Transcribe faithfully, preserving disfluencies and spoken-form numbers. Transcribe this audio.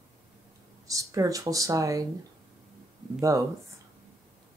Spiritual side, both.